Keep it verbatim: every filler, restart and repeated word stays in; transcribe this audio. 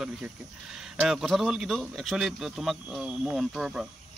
বিশেষকৈ কথাটো হ'ল কিন্তু একচুৱেলি তোমাক মোৰ অন্তৰৰ পৰা।